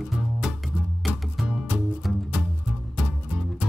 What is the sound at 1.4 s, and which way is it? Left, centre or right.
Music, centre.